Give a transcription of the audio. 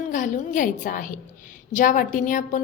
घालून घ्यायचा आहे. ज्या वाटीने आपण